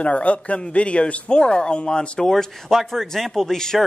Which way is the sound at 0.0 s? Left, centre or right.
Left.